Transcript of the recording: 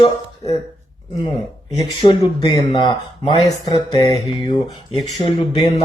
Ну, якщо людина має стратегію, якщо людина.